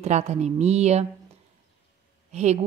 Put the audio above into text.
Trata anemia, regula.